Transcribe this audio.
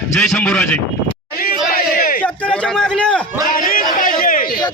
जय शंभूराजे. शेतकऱ्याच्या मागण्या.